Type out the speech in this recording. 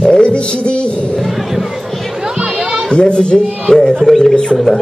A, B, C, D, E, F, G 예, 들려드리겠습니다.